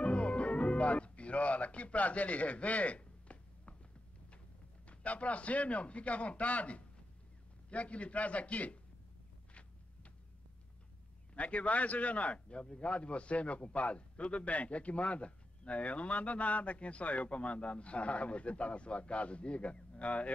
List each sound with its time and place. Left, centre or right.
0.0 s music: left
4.8 s a man's voice: left
9.5 s a sound: left
11.3 s a man's voice: left